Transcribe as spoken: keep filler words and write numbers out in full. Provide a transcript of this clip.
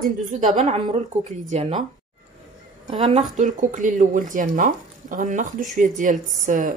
غادي ندوزو دابا نعمرو ال coquelet ديالنا. غناخدو ال coquelet الأول ديالنا، غناخدو شوية ديال.